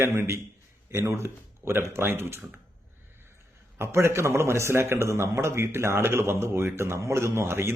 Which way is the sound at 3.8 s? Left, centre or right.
Right.